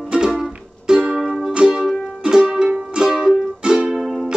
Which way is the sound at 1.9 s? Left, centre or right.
Centre.